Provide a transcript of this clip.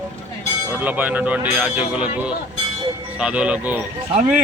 రోడ్లపై ఉన్నటువంటి యాచకులకు, సాధువులకు.